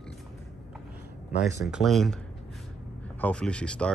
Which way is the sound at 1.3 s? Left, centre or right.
Left.